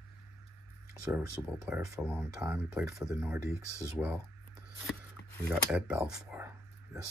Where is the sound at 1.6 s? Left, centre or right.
Centre.